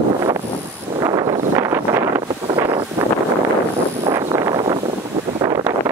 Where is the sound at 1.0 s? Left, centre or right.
Right.